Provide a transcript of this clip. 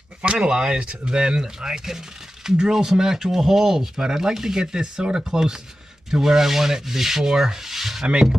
finalized, then I can drill some actual holes, but I'd like to get this sort of close to where I want it before I make